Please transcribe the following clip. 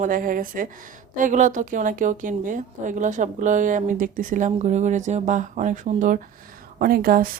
দেখা গেছে। তো এগুলো তো কেউ না কেউ কিনবে। তো এগুলো সবগুলোই আমি দেখতেছিলাম ঘুরে ঘুরে যে বাহ অনেক সুন্দর, অনেক গাছ।